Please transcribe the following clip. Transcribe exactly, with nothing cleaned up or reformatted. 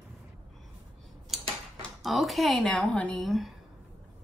Okay, now, honey.